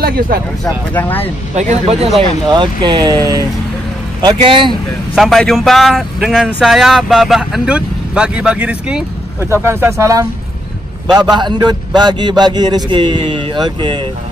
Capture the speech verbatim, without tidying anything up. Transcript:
Lagi Ustaz? Nggak usah, buat yang lain. Bagi buat yang lain. Oke. Oke, sampai jumpa dengan saya Babah Endut bagi-bagi rezeki. Ucapkan Ustaz salam. Babah Endut bagi-bagi rezeki. Oke.